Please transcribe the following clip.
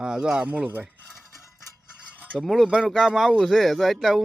હા, જો આ મુળુભાઈ, તો મુળુભાઈનું કામ આવું છે. તો એટલા.